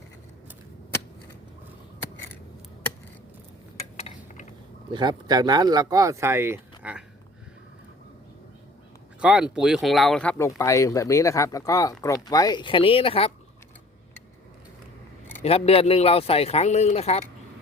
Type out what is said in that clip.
นะครับ จากนั้นเราก็ใส่ ก้อนปุ๋ยของเรานะครับ ลงไปแบบนี้นะครับ แล้วก็กลบไว้แค่นี้นะครับ นี่ครับ เดือนหนึ่งเราใส่ครั้งหนึ่งนะครับ